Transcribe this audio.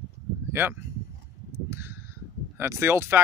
Yep. That's the old